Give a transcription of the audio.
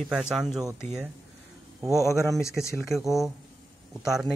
पहचान जो होती है वो अगर हम इसके छिलके को उतारने।